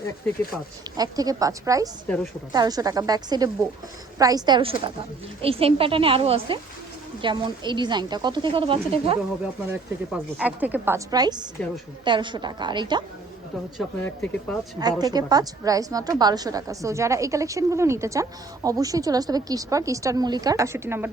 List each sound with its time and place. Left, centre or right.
0.9 s a woman's voice: centre
10.1 s a woman's voice: centre
13.7 s speech: centre
14.8 s a woman's voice: centre